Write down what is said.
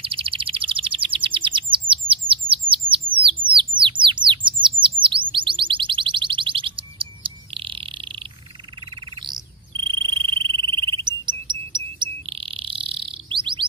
(no speech)